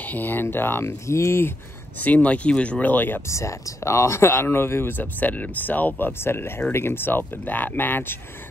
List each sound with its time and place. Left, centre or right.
0.0 s speech: left
2.0 s speech: left
3.3 s speech: left